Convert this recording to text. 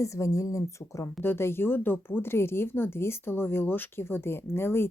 З ванільним цукром. Додаю до пудри рівно 2 столові ложки води. Не лийте.